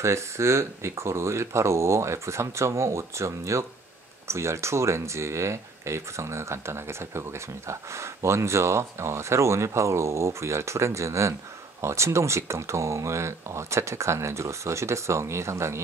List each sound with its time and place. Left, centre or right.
0.0 s speech: right